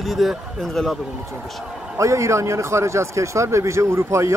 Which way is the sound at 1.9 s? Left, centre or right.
Right.